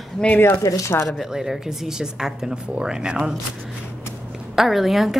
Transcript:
Maybe I'll get a shot of it later because he's just acting a fool right now. I really ain't.